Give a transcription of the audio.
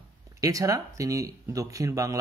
এছাড়া তিনি দক্ষিণ বাংলা।